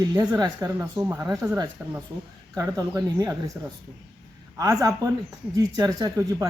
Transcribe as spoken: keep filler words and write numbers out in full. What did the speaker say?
जिल्ह्याचं राजकारण असो, महाराष्ट्राचं राजकारण असो, कराड तालुका नेहमी अग्रेसर असतो. आज आपण जी चर्चा किंवा जी.